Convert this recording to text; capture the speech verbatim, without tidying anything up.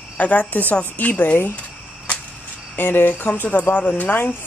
I got this off eBay, and it comes with about a nine.